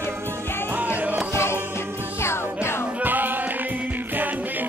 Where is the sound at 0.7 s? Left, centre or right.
Right.